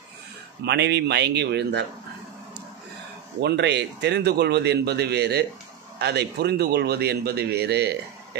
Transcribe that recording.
மனைவி மயங்கி விழுந்தாள். ஒன்றை தெரிந்து கொள்வது என்பது வேறு, அதை புரிந்து கொள்வது என்பது வேறு.